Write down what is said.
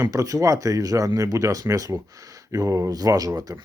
Працювати, і вже не буде смислу його зважувати.